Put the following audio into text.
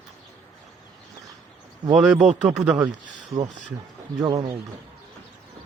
Voleybol topu da yalan oldu.